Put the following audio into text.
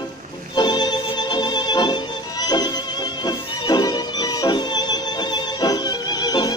(no speech)